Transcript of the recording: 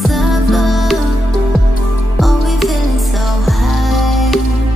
Love, love, oh, we feeling so high.